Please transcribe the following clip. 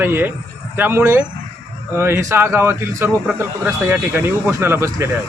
नाही आहे. त्यामुळे हे 6 गावातील सर्व प्रकल्पग्रस्त या ठिकाणी उपोषणाला बसलेले आहेत.